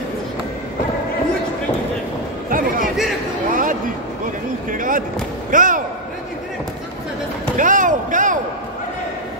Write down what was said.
Samo radi. Radi, gore ruke, radi. Bravo! Bravo, bravo!